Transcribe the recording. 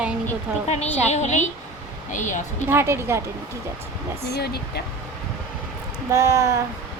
যায়নি কোথাও, একটুখানি ইয়ে হলেই এই অসুবিধা। ঘাটেনি ঘাটেনি, ঠিক আছে, ব্যাস। দেখি ওদিকটা। বা।